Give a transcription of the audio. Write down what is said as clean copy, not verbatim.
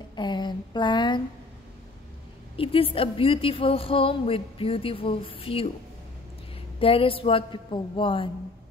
And plant. It is a beautiful home with beautiful view. That is what people want.